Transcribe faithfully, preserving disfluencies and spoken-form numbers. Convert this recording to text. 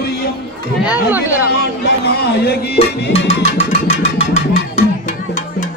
அகிலாண்ட நாயகி.